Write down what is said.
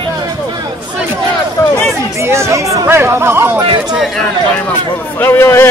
Call my phone, man. Tell Aaron to bring my motherfucker.